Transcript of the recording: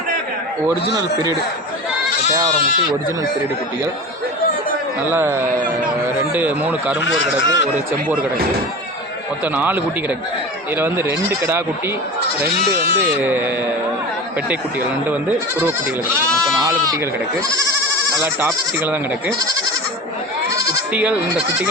Original period Ettayapuram குட்டி, original period குட்டிகள். நல்லா 2 3 கரும்போர் கிடக்கு, ஒரு செம்போர் கிடக்கு. மொத்தம் 4 குட்டி கிடக்கு. இதில் வந்து 2 கிடா குட்டி, 2 வந்து பெட்டை குட்டிகள், 2 வந்து புருவ குட்டிகள் கிடக்கு. மொத்தம் 4 குட்டிகள் கிடக்கு. நல்லா டாப் குட்டிகள் தான் கிடக்கு. குட்டிகள் இந்த குட்டிகள்.